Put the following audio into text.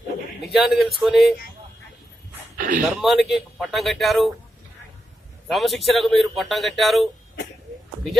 నిజాన్ని తెలుసుకొని ధర్మానికి పట్టం కట్టారు, క్రమశిక్షణకు మీరు పట్టం కట్టారు. నిజ.